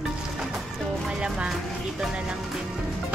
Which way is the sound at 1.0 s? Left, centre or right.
Centre.